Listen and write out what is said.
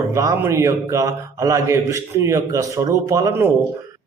రాముని యొక్క అలాగే విష్ణు యొక్క స్వరూపాలను.